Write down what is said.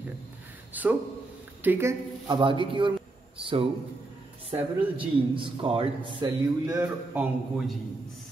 है। सो ठीक है, अब आगे की ओर। So several genes called cellular oncogenes.